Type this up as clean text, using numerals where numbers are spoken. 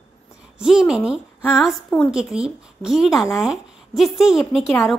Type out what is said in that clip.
ये मैंने half spoon के करीब घी डाला है, जिससे ये अपने किनारों।